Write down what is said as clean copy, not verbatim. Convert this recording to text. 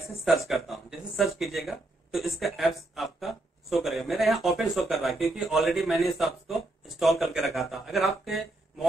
Search करता हूँ। जैसे सर्च कीजिएगा तो इसका ऐप्स आपका शो करेगा। मेरा यहाँ ओपन शो कर रहा है क्योंकि ऑलरेडी मैंने इस ऐप्स को इंस्टॉल करके रखा था। अगर आपके